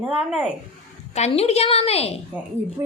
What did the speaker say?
എന്നതാന്നേ? കഞ്ഞി കുടിക്കാൻ വന്നേ. ഇപ്പം.